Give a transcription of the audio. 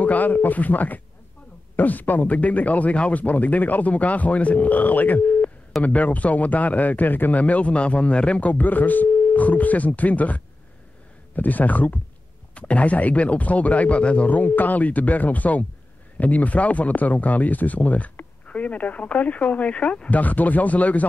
Elkaar, wat voor smaak? Dat is spannend. Ik denk dat ik alles, ik hou van spannend. Ik denk dat ik alles door elkaar gooi en dan zeg ik, oh, lekker. Met Bergen op Zoom, want daar kreeg ik een mail vandaan van Remco Burgers, groep 26. Dat is zijn groep. En hij zei, ik ben op school bereikbaar uit Roncalli te Bergen op Zoom. En die mevrouw van het Roncalli is dus onderweg. Goedemiddag, Roncalli Schoolgemeenschap. Dag, Dolf Jansen, leuk is.